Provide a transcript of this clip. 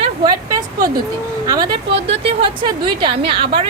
White paste পদ্ধতি। আমাদের পদ্ধতি হচ্ছে দুইটা, আমি আবারও।